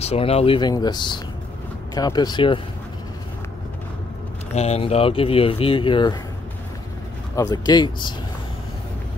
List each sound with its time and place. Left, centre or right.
0.0 s speech: left
4.6 s speech: left
7.3 s speech: centre